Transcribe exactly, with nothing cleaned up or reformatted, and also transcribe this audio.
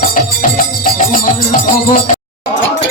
তোমার।